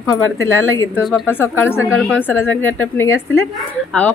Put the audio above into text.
ହବାର ଥିଲା ହେଲା କି, ତ ବାପା ସକାଳୁ ସକାଳୁ କଂସରାଜଙ୍କ ଗେଟଅପ୍ ନେଇକି ଆସିଥିଲେ ଆଉ।